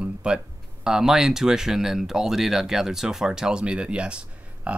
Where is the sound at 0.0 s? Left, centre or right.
Centre.